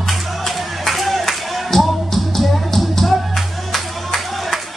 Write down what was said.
洪志坚是真。